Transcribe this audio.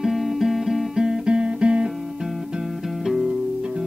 (no speech)